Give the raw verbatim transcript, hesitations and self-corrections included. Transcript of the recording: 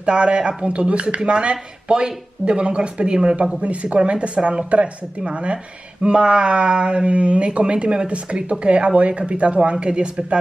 Appunto due settimane, poi devono ancora spedirmelo il pacco, quindi sicuramente saranno tre settimane, ma mm, nei commenti mi avete scritto che a voi è capitato anche di aspettare.